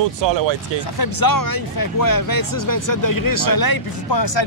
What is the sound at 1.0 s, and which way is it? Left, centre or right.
Speech, left.